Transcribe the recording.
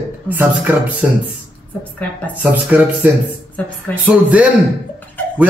Subscriptions. Subscribers. Subscriptions. Subscribe. So then we